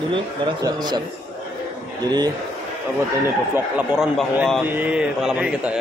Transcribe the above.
Dulu barang Ya, siap. Jadi buat ini vlog laporan bahwa pengalaman kita ya.